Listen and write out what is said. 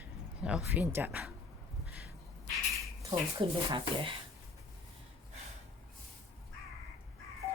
แล้วฟินจะ โทรขึ้นไปหาแก